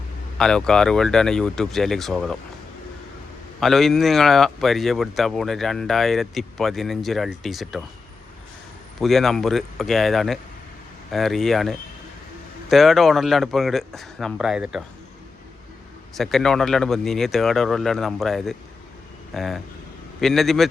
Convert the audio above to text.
Hello, car world ആണ് YouTube ചാനലിലേക്ക് സ്വാഗതം. ഹലോ, ഇന്ന് നിങ്ങളെ പരിചയപ്പെടുത്താൻ പോകുന്നത് 2015 ഒരു ആൾട്ടിസ് കേട്ടോ. പുതിയ നമ്പർ ഒക്കെ ആയതാണ്, റീ ആണ്. തേർഡ് ഓണറിലാണ് ഇപ്പോൾ ഇങ്ങോട്ട് നമ്പർ ആയത് കേട്ടോ. സെക്കൻഡ് ഓണറിലാണ് വന്നിനി, തേർഡ് ഓണറിലാണ് നമ്പർ ആയത്. പിന്നെ ഇതിന്മേൽ.